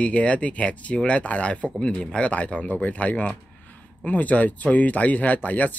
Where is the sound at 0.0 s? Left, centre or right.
Centre.